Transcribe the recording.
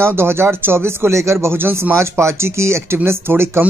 चुनाव 2024 को लेकर बहुजन समाज पार्टी की एक्टिवनेस थोड़ी कम।